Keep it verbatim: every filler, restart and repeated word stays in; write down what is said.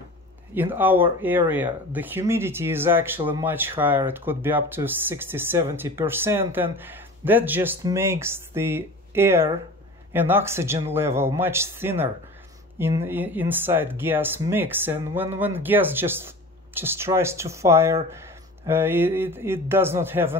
In our area, the humidity is actually much higher. It could be up to sixty, seventy percent, and that just makes the air and oxygen level much thinner in, in inside gas mix. And when, when gas just, just tries to fire, uh, it, it does not have